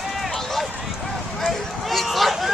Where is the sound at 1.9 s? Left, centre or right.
Centre.